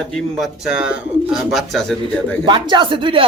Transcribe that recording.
ডিম বাচ্চা, বাচ্চা আছে দুইটা দেখেন। বাচ্চা আছে দুইটা।